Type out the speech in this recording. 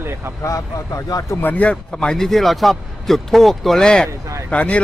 เลยครับ ครับเอาต่อยอดก็เหมือนที่สมัยนี้ที่เราชอบจุดธูปตัวเลข ใช่ แต่อันนี้